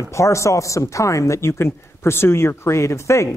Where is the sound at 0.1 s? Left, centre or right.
Left.